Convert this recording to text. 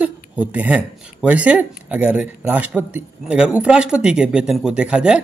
होते हैं। वैसे अगर उपराष्ट्रपति के वेतन को देखा जाए।